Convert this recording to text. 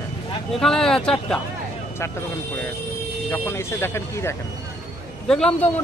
এখানে চারটা। চারটা দোকান পড়ে গেছে। যখন এসে দেখেন কি দেখেন? দেখলাম তো।